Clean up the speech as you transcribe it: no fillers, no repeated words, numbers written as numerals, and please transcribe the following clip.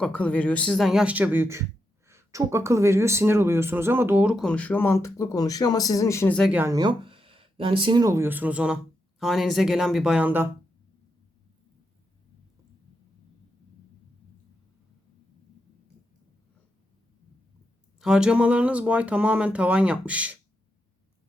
Akıl veriyor. Sizden yaşça büyük. Çok akıl veriyor, sinir oluyorsunuz ama doğru konuşuyor, mantıklı konuşuyor ama sizin işinize gelmiyor. Yani sinir oluyorsunuz ona. Hanenize gelen bir bayanda. Harcamalarınız bu ay tamamen tavan yapmış.